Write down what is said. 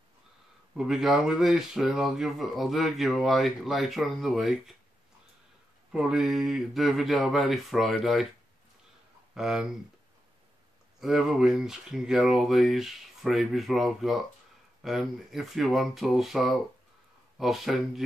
We'll be going with these three, and I'll do a giveaway later on in the week. Probably do a video about it Friday, and whoever wins can get all these freebies what I've got. And if you want also, I'll send